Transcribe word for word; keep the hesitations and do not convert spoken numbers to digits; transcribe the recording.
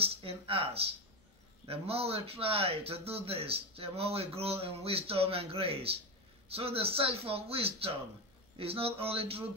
In us. The more we try to do this, the more we grow in wisdom and grace. So the search for wisdom is not only through